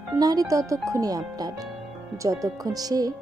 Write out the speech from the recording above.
নারী ততক্ষণই আপনার, যতক্ষণ সে।